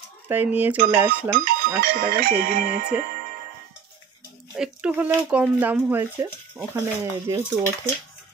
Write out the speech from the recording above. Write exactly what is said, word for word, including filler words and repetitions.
তাই নিয়ে চলে আসলাম। আটশো টাকা কেজি নিয়েছে, একটু হলেও কম দাম হয়েছে ওখানে যেহেতু ওঠে।